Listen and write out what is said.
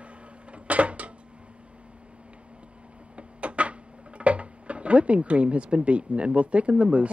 Whipping cream has been beaten and will thicken the mousse.